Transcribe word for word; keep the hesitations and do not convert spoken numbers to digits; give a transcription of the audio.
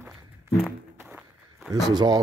This is all.